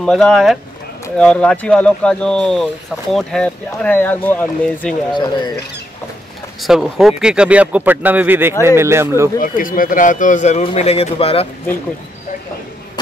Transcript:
मज़ा आया और रांची वालों का जो सपोर्ट है, प्यार है यार, वो अमेजिंग है। सब होप कि कभी आपको पटना में भी देखने मिले हम लोग, और किस्मत रहा तो ज़रूर मिलेंगे दोबारा। बिल्कुल।